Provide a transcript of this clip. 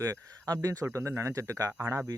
அப்படின்னு சொல்லிட்டு வந்து நினைச்சிட்டு இருக்கா. ஆனா